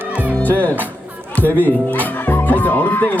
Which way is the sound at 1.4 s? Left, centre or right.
Right.